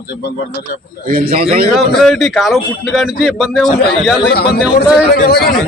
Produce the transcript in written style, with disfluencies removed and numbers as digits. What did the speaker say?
ఎన్ని సంవత్సరాలు ఏంటి? కాలువ పుట్టిన కాడి నుంచి ఇబ్బంది ఉంది. ఇవాళ ఇబ్బంది ఏముంది?